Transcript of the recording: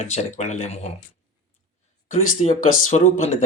రాజ్యానికి వెళ్ళలేము. క్రీస్తు యొక్క స్వరూపాన్ని.